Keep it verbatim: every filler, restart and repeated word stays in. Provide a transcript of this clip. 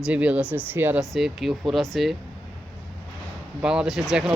JBL আছে, CR আছে, Q four আছে। বাংলাদেশের যে কোনো।